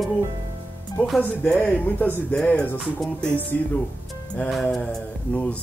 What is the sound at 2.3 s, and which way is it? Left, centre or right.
Speech, centre.